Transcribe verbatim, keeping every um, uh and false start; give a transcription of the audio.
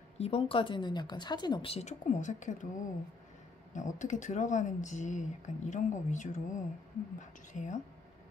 이 번까지는 약간 사진 없이 조금 어색해도 그냥 어떻게 들어가는지 약간 이런 거 위주로 한번 봐주세요.